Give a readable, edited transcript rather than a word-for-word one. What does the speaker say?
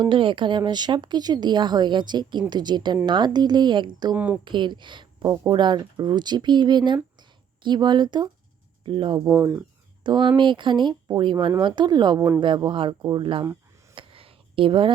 বন্ধুরা, এখানে আমার সব কিছু দেওয়া হয়ে গেছে, কিন্তু যেটা না দিলেই একদম মুখের পকোড়ার রুচি ফিরবে না, কি বলো তো? লবণ। তো আমি এখানে পরিমাণ মতো লবণ ব্যবহার করলাম। এবার।